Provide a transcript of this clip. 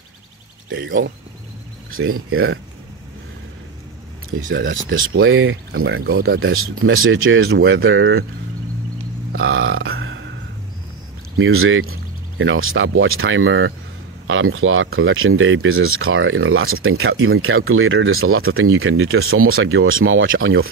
There you go. See, yeah. He said that's display. I'm gonna go that. That's messages, weather, music, you know, stopwatch, timer, alarm clock, collection day, business card, you know, lots of things, even calculator. There's a lot of things you can do, just almost like your smartwatch on your